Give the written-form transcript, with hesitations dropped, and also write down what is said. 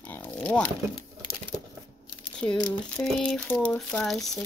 And 1, 2, 3, 4, 5, 6.